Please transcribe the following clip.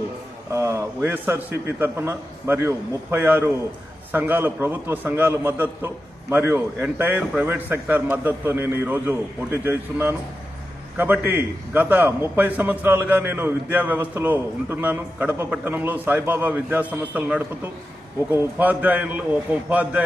వైఎస్ఆర్సీపీ తరఫున మరియు 36 సంఘాలు, ప్రభుత్వ సంఘాల మద్దతుతో మరియు entire private sector మద్దతుతో నేను ఈరోజు పోటీ చేస్తున్నాను. కాబట్టి గత 30 సంవత్సరాలుగా నేను విద్యా వ్యవస్థలో ఉంటున్నాను. కడప పట్టణంలో సాయిబాబా విద్యా సంస్థలు నడుపుతూ ఒక ఉపాధ్యాయునిగా.